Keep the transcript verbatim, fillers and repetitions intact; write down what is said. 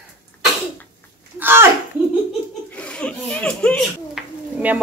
Ay. Mi amor.